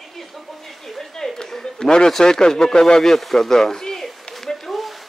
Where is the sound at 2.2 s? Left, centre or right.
Centre.